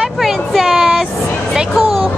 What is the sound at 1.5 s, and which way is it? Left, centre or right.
Music, centre.